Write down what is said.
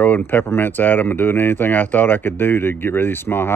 Throwing peppermints at them and doing anything I thought I could do to get rid of these small